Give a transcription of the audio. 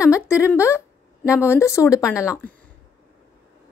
நம்ம திரும்ப நம்ம வந்து சூடு பண்ணலாம்.